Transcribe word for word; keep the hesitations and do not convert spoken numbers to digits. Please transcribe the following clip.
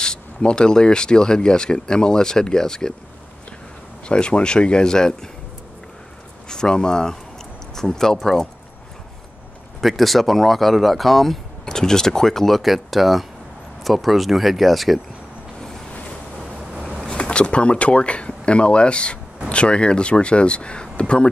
Multi-layer steel head gasket, M L S head gasket. So I just want to show you guys that from, uh, from Felpro. Pick this up on rock auto dot com. So just a quick look at uh, Felpro's new head gasket. It's a Permatorque M L S. So right here, this is where it says the Permatorque.